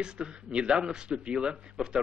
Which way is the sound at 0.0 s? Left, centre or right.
Right.